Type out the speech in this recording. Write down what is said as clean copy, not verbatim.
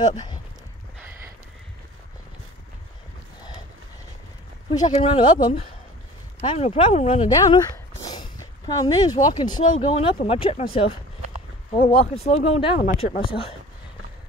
Up. Wish I could run up them. I have no problem running down them. Problem is walking slow going up them, I trip myself. Or walking slow going down them, I trip myself.